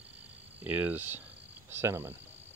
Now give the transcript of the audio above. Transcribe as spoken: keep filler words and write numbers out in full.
is cinnamon.